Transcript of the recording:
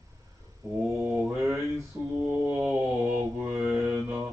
Огень слави.